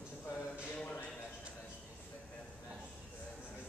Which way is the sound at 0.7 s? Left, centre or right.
Left.